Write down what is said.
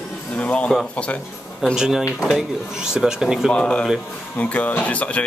De mémoire en français. Engineering Plague, je sais pas, je connais que le nom en anglais. Donc j'avais